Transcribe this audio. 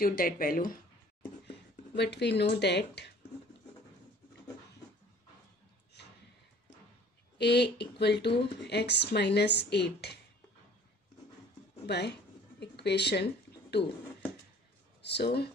That value, but we know that a equal to x minus 8 by equation 2. So